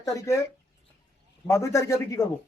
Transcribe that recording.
তারিখে বা 2 তারিখে বিক্রি করবো।